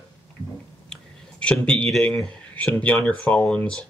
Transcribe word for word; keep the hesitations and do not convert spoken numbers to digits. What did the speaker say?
Shouldn't be eating, shouldn't be on your phones.